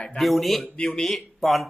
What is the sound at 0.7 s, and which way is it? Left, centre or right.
Speech, centre.